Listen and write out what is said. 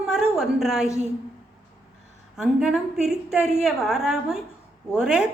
ஒன்றாகி அங்ஙனம் பிரித்தறிய வாராமல் ஒரே.